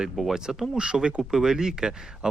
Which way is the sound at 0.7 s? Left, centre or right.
Right.